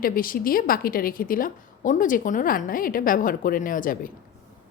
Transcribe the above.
বেশি দিয়ে বাকিটা রেখে দিলাম, অন্য যে কোনো রান্নায় এটা ব্যবহার করে নেওয়া যাবে।